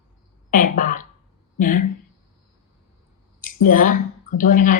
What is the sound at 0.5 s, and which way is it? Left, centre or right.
A woman's voice, left.